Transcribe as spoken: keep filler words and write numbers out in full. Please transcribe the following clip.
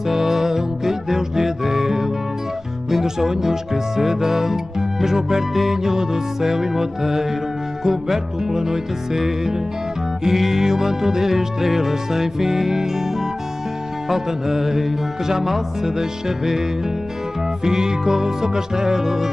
Que Deus lhe deu, lindos sonhos que se dão, mesmo pertinho do céu e no outeiro, coberto pelo anoitecer, e o manto de estrelas sem fim. Altaneiro que já mal se deixa ver, ficou o seu castelo.